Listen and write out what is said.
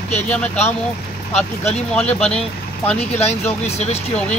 Area में काम हो, आपकी गली मोहल्ले बने, पानी की लाइन्स हो गई, सीवेज की हो गई।